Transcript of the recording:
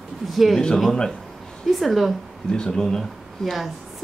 Here, He lives alone, right? Lives alone. He lives alone, huh? Yeah.